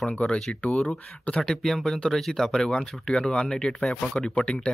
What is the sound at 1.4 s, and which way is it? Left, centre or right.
Speech, centre.